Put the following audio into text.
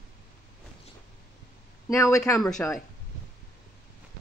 Now we're camera shy.